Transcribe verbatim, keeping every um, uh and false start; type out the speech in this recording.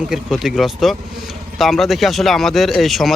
ক্ষতিগ্রস্ত। তো আমরা দেখি আসলে আমাদের এই সমাজ।